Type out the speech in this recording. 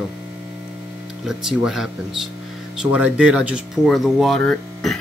Let's see what happens. So what I did, I just poured the water.